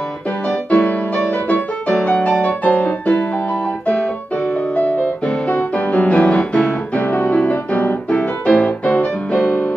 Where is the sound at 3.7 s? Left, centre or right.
Left.